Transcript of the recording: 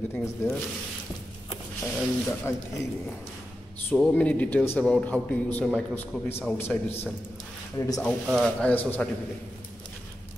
Everything is there, and I think so many details about how to use a microscope is outside itself, and it is ISO certificate.